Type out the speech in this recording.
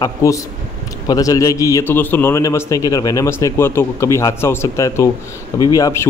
आपको पता चल जाए कि ये तो दोस्तों non venomous snake है, अगर वेनेमस स्नेक हुआ तो कभी हादसा हो सकता है। तो कभी भी आप शू